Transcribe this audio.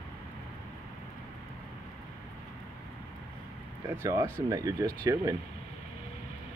That's awesome that you're just chilling.